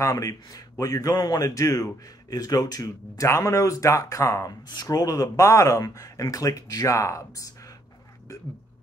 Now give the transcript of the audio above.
Comedy, what you're going to want to do is go to dominos.com, scroll to the bottom, and click jobs.